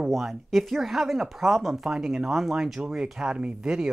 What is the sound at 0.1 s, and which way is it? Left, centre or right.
Speech, centre.